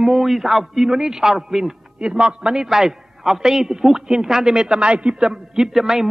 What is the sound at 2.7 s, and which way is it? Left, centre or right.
A man's voice, centre.